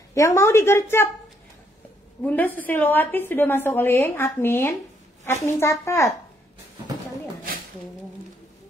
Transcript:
Yang mau digercep. Bunda Susilowati sudah masuk link, admin. Admin catat. Kalian langsung.